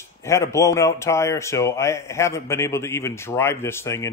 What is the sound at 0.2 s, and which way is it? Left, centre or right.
Speech, centre.